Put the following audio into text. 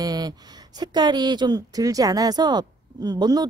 색깔이 좀 들지 않아서 먼로.